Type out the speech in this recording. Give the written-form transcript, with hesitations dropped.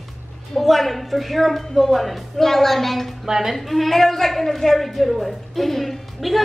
The lemon, for sure, the lemon. Yeah, lemon. Lemon? Mm-hmm. And it was like in a very good way. Mm-hmm. Because